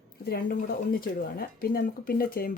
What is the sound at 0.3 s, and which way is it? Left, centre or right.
Speech, left.